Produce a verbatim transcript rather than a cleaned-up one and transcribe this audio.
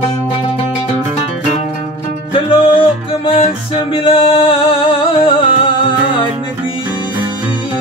Teluk Kemas Sembilan Negeri.